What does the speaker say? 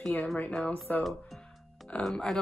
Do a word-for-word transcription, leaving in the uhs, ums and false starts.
P M right now, so um, I don't.